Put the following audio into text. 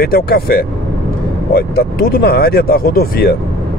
É o café. Olha, tá tudo na área da rodovia.